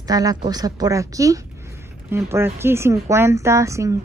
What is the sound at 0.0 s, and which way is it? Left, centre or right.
Speech, centre.